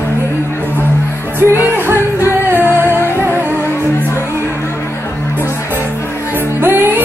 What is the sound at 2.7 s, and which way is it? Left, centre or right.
Music, right.